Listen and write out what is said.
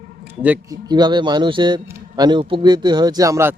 যে কীভাবে মানুষের মানে উপকৃত হয়েছে আমরা।